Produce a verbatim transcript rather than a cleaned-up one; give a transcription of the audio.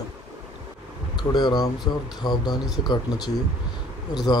थोड़े आराम से और सावधानी से काटना चाहिए और।